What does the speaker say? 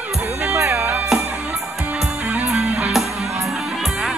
ถือไม่เมื่อยเหรอ ฮะ